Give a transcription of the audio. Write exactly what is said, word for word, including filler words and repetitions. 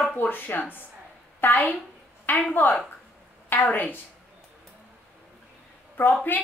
Proportions, time and work, average. Profit.